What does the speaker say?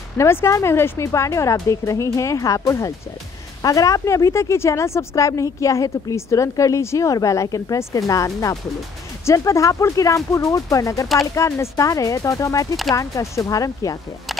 नमस्कार, मैं रश्मि पांडे और आप देख रहे हैं हापुड़ हलचल। अगर आपने अभी तक ये चैनल सब्सक्राइब नहीं किया है तो प्लीज तुरंत कर लीजिए और bell icon press करना ना भूलें। जनपद हापुड़ की रामपुर रोड पर नगरपालिका निस्तारित ऑटोमेटिक प्लांट का शुभारंभ किया गया।